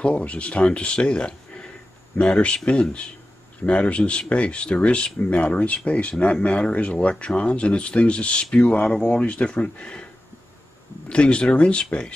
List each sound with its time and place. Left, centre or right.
0.0 s speech: left
11.1 s speech: centre